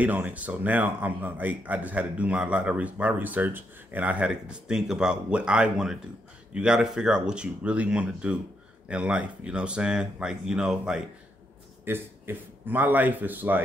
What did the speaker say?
On it. So now I'm like, I just had to do my lot of my research, and I had to just think about what I want to do. You got to figure out what you really want to do in life. You know what I'm saying? Like, you know, like it's, if my life is like,